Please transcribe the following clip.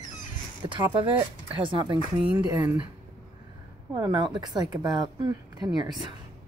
The top of it has not been cleaned in, I don't know, it looks like about 10 years.